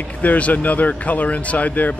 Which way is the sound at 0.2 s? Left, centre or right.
Left.